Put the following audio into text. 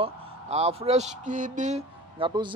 Fresh Kid nga tuzze.